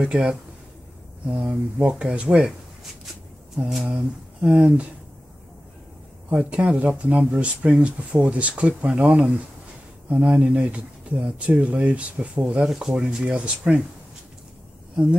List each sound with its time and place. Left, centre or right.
0.0 s speech: centre
1.5 s speech: centre
3.8 s speech: centre
6.3 s speech: centre
12.6 s speech: centre